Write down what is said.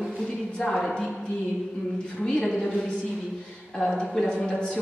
Utilizzare, di fruire degli audiovisivi di cui la Fondazione.